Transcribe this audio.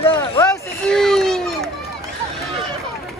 Ouais, c'est.